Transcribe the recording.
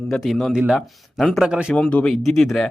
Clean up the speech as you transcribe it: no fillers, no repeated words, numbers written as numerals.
ಸಂಗತಿ ಇನ್ನೊಂದಿಲ್ಲ. ನನ್ನ ಪ್ರಕಾರ ಶಿವಮ್ ದುಬೆ ಇದ್ದಿದ್ದಿದ್ರೆ.